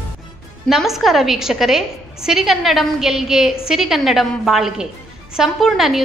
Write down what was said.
ನಮಸ್ಕಾರ ವೀಕ್ಷಕರೇ, ಸಿರಿಗನ್ನಡಂ ಗೆಲ್ಗೆ ಸಿರಿಗನ್ನಡಂ ಬಾಳ್ಗೆ ಸಂಪೂರ್ಣ ನ್ಯೂಸ್.